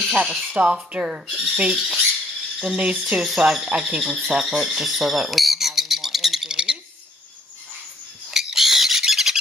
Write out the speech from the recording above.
Have a softer beak than these two, so I keep them separate just so that we don't have any more injuries.